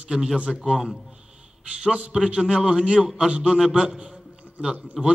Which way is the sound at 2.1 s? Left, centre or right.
Centre.